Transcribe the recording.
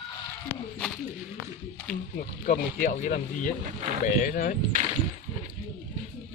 Cầm cái kẹo kia làm gì ấy, bẻ ra ấy.